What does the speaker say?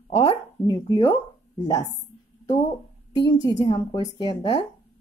और न्यूक्लियोलस। तो तीन चीजें हमको इसके अंदर।